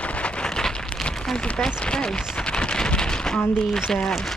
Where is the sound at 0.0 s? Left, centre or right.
Left; by 1.4 s centre.